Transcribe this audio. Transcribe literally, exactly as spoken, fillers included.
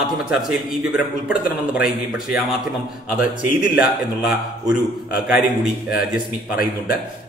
മാധ്യമ ചർച്ചയിൽ ഈ വിവരം ഉൾപ്പെടുത്തണമെന്ന് പറയുകയും പക്ഷേ ആ മാധ്യമം അത് ചെയ്തില്ല എന്നുള്ള ഒരു കാര്യം കൂടി ജസ്മി പറയുന്നുണ്ട്.